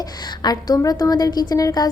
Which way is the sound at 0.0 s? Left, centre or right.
Left.